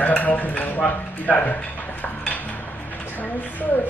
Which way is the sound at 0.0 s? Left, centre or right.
Left.